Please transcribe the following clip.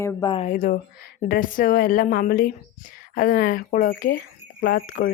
ಇದು ಡ್ರೆಸ್ಸು ಎಲ್ಲ ಮಾಮೂಲಿ ಅದನ್ನ ಹಾಕೊಳ್ಳೋಕೆ ಕ್ಲಾತ್ಗಳು.